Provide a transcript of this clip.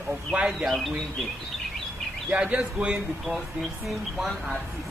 Of why they are going there. They are just going because they've seen one artist.